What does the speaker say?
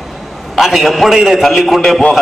ஆக எப்படி இதை தள்ளிக்கொண்டே போக.